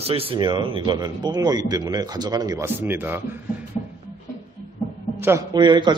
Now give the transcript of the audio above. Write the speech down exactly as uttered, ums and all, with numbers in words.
써 있으면 이거는 뽑은 거기 때문에 가져가는 게 맞습니다. 자, 오늘 여기까지.